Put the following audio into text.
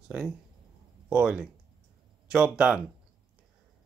See? Boiling. Job done.